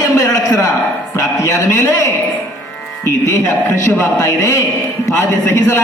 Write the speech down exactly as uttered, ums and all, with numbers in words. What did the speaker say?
ಎಂಬ ಎರಡಕ್ಷರ ಪ್ರಾಪ್ತಿಯಾದ ಮೇಲೆ ಈ ದೇಹ ಕೃಶವಾಗ್ತಾ ಇದೆ, ಬಾಧೆ ಸಹಿಸಲಾ.